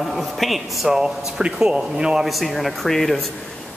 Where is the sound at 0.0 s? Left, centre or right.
Centre.